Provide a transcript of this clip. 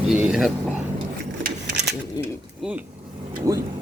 นี่ครับ อุ้ยอุ้ย